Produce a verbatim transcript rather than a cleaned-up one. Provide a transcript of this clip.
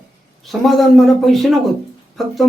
समाधान, मला पैसे नकोत, फक्त.